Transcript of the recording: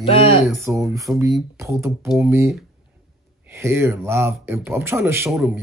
Yeah, so you feel me? Pulled up on me here live. And I'm trying to show them.